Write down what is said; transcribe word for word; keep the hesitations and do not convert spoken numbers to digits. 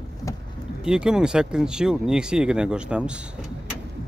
ikki ming sakkizinchi yil Nexia ikkidan ko'rsatamiz.